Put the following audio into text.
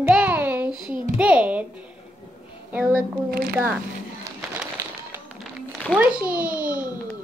Then she did, and look what we got. Squishy!